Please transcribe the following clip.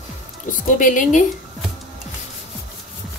उसको बेलेंगे।